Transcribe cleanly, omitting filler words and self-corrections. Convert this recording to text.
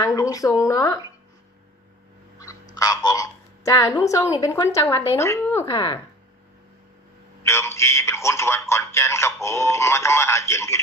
ลุงทรงเนาะ ครับผม จ้า ลุงทรงนี่เป็นคนจังหวัดใดเนาะค่ะ เดิมทีเป็นคนจังหวัดขอนแก่นครับผม มาทำมาหากินอยู่